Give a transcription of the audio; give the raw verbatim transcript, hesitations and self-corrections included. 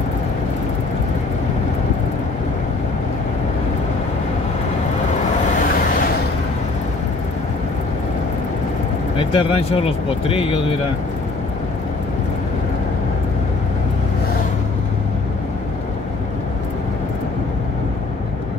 Ahí está el rancho de Los Potrillos, mira.